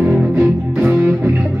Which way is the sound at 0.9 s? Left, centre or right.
Right.